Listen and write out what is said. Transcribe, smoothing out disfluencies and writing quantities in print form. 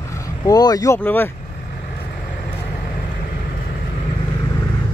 โอ้ยยวบเลยเว้ย